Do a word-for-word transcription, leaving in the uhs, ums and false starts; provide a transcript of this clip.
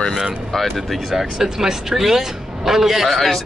Man, I did the exact same. It's my street. Really? All of I, I just.